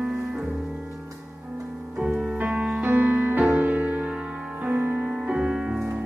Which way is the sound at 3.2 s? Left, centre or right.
Right.